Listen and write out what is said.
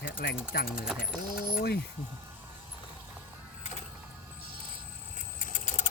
แรงจังเลยแท้โอ้ย